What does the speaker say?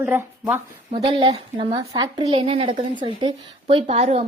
வா, முதல்ல நம்ம ஃபேக்ட்ரியில் என்ன நடக்குதுன்னு சொல்லிட்டு போய் பாரு.